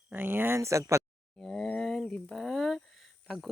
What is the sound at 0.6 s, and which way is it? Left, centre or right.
Speech, right.